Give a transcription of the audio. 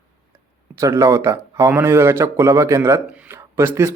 चढला होता. हवामान विभागाच्या कुलाबा केंद्रात 35.